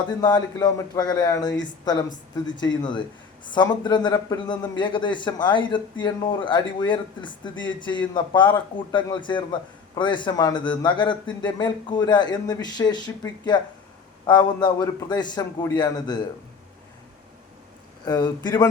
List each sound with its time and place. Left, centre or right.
0.2 s a man's voice: centre
18.0 s a man's voice: centre